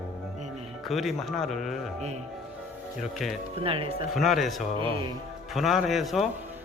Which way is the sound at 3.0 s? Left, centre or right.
Centre.